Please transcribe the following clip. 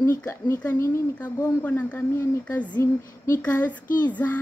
Nika nini, nikagongwa na ngamia, nikasikiza.